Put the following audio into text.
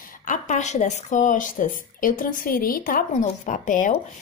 A parte das costas eu transferi, tá, para um novo papel.